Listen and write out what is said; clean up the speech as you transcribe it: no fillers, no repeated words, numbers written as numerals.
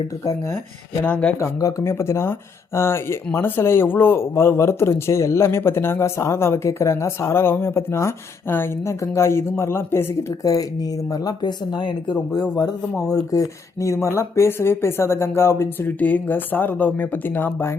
இருக்காங்க. ஏன்னா அங்கே கங்காக்குமே பார்த்தீங்கன்னா மனசில் எவ்வளோ வருத்தம் இருந்துச்சு எல்லாமே பார்த்தீங்கன்னா சாரதாவை கேட்குறாங்க. சாரதாவுமே பார்த்தீங்கன்னா என்ன கங்கா இது மாதிரிலாம் பேசிக்கிட்டு இருக்க, நீ இது மாதிரிலாம் பேசுனா எனக்கு ரொம்பவே வருத்தமாகவும் இருக்குது, நீ இது மாதிரிலாம் பேசவே பேசாத கங்கா அப்படின்னு சொல்லிட்டு இங்கே சாரதாவுமே பார்த்தீங்கன்னா.